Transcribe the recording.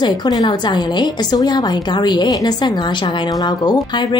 ခုနှစ်လောက်ကြာရင်လည်းအစိုးရပိုင်ကားတွေရဲ့25%လောက်ကို hybrid